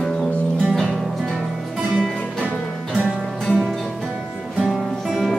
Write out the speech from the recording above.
(no speech)